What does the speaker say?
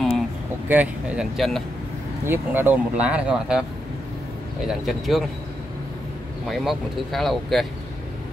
Ok, đây dàn chân này, nhíp cũng đã đôn một lá này các bạn thấy không? Đây dàn chân trước này, máy móc một thứ khá là ok.